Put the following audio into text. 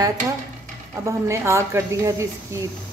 था। अब हमने आग कर दी है जी इसकी।